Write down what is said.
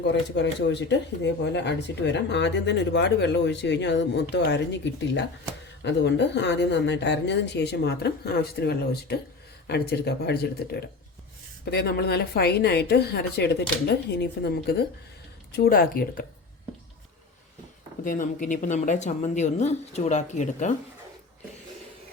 കുറേശ്ശെ കുറേശ്ശെ ഒഴിച്ചിട്ട് ഇതേപോലെ അടിച്ചിട്ട് വരാം. ആദ്യം തന്നെ ഒരുപാട് വെള്ളം ഒഴിച്ച് കഴിഞ്ഞാൽ അത് മൊത്തം അരഞ്ഞ് കിട്ടില്ല. അതുകൊണ്ട് ആദ്യം നന്നായിട്ട് അരഞ്ഞതിന് ശേഷം മാത്രം ആവശ്യത്തിന് വെള്ളം ഒഴിച്ചിട്ട് അടിച്ചെടുക്കുക. അപ്പോൾ അടിച്ചെടുത്തിട്ട് വരാം. അപ്പോൾ നമ്മൾ നല്ല ഫൈനായിട്ട് അരച്ചെടുത്തിട്ടുണ്ട്. ഇനിയിപ്പോൾ നമുക്കിത് ചൂടാക്കിയെടുക്കാം. അതേ നമുക്കിനിയിപ്പോൾ നമ്മുടെ ചമ്മന്തി ഒന്ന് ചൂടാക്കിയെടുക്കാം.